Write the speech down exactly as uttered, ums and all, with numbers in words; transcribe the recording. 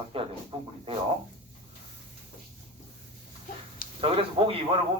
바뀌어야 되는 부분이 돼요. 자, 그래서 보기 이 번을 보면.